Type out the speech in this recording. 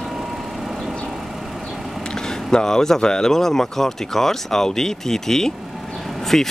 Now it's available at McCarthy Cars Audi TT.